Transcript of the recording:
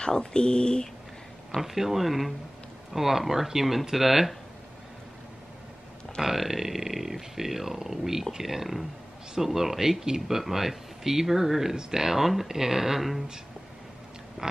Healthy. I'm feeling a lot more human today. I feel weak and still a little achy, but my fever is down and